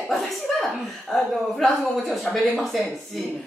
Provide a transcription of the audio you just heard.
私は、フランス語もちろん喋れませんし、